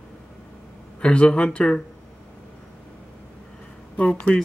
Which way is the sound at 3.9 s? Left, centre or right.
Left.